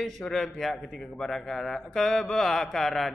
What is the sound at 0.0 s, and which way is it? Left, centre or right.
Speech, centre.